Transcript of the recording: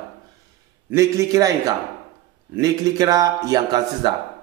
N'i cliquera yen kan, n'i cliquera yan kan sisan.